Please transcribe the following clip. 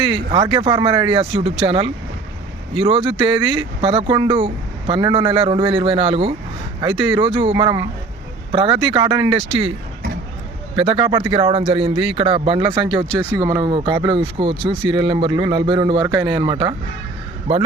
RK farmer ideas YouTube channel. ఈరోజు తేదీ 11/12 నెల 2024. అయితే ఈరోజు మనం ప్రగతి కాటన్ ఇండస్ట్రీ పెద్దకాపర్తికి రావడం జరిగింది. ఇక్కడ బండ్ల సంఖ్య వచ్చేసి మనం కాపీలో చూసుకోవచ్చు. సీరియల్ నెంబర్లు 42 వరకు అయినాయి అనమాట. బండ్లు.